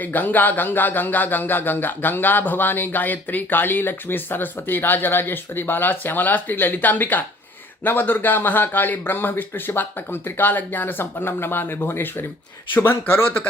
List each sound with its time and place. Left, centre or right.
0.0 s speech: left